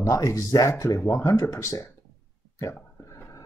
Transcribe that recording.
Not exactly 100%. Yeah.